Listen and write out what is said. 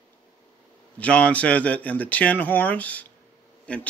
John says that in the 10 horns and